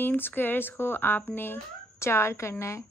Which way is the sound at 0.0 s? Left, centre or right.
Centre.